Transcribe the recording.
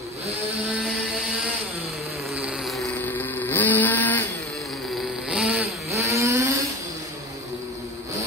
(no speech)